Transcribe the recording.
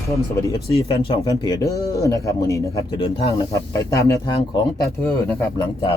ชมสวัสดี FC แฟนช่องแฟนเพจเด้อนะครับมื้อนี้นะครับจะเดินทางนะครับไปตามแนวทางของตาเธอนะครับหลังจาก